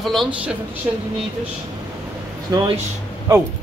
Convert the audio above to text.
Avalanche, 70 centimeters. It's nice. Oh.